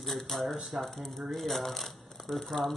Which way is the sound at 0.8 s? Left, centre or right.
Centre.